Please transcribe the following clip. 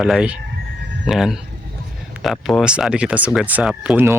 Balay. Yan. Tapos, adi kita sugad sa puno.